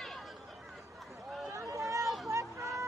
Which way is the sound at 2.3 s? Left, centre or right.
Right.